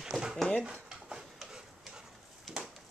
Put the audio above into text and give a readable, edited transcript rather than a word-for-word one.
And